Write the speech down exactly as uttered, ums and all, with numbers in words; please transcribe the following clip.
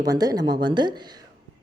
வந்து நம்ம வந்து.